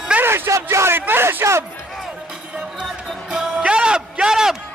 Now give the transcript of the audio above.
Finish him, Johnny! Finish him! Get him! Get him!